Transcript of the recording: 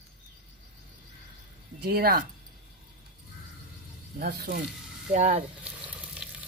जीरा, लहसुन, प्याज।